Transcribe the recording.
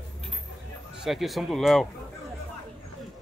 Isso aqui são do Léo.